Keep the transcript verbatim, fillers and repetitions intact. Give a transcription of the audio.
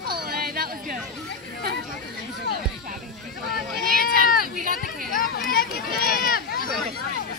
That was good. We attempted. We got the cake.